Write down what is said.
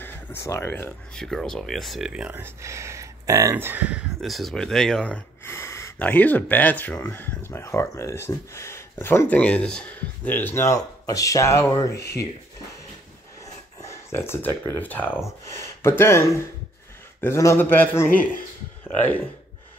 Sorry, we had a few girls over yesterday, to be honest. And this is where they are. Now, here's a bathroom. There's my heart medicine. The funny thing is, there's now a shower here. That's a decorative towel. But then, there's another bathroom here, right?